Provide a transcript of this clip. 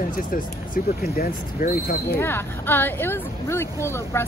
And it's just a super condensed, very tough weight. Yeah, it was really cool to wrestle.